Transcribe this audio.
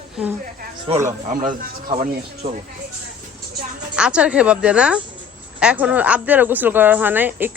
চলো আমরা খাবার নিয়ে এসে চলো। আচার খেয়ে বাপ না, এখন আবদেরও গোসল করা হয় নাই।